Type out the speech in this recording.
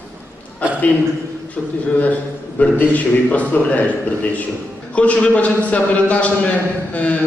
А тим, що ти живеш в Бердичеві і прославляєш Бердичів. Хочу вибачитися перед нашими.